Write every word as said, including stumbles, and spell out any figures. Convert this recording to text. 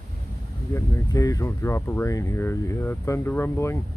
I'm getting an occasional drop of rain here. You hear that thunder rumbling?